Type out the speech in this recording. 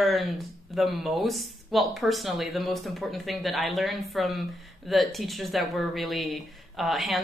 Learned the most, well, personally, the most important thing that I learned from the teachers that were really